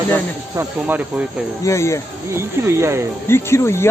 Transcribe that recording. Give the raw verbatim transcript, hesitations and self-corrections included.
네네. 두 마리 보일 거예요. 예, 예. 이게 이 킬로그램 이하예요. 이 킬로그램 이하?